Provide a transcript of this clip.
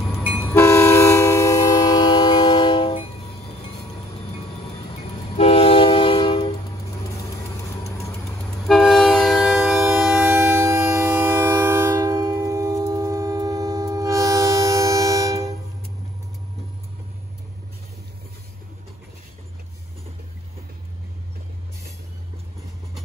(no speech)